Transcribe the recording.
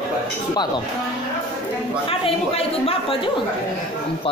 Empat, Om. Ada yang buka ikut Bapak juga. Empat.